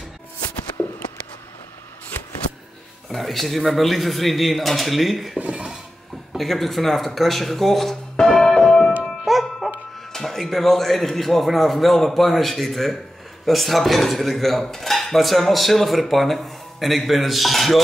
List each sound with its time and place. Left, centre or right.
0.8 s a sound: left
3.1 s a man's voice: centre
5.5 s dishes: right
6.3 s a man's voice: centre
8.2 s music: centre
9.2 s music: centre
10.1 s a man's voice: centre
14.6 s dishes: centre